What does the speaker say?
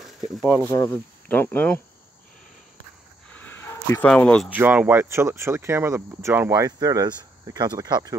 Getting bottles out of the dump now. He found one of those John White. Show the camera the John White. There it is. It comes with a cup too.